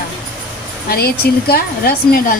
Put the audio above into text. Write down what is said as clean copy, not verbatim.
और ये छिलका रस में डाल।